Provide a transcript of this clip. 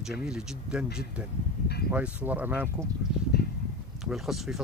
جميلة جدا جدا. وهي الصور أمامكم، والخص في.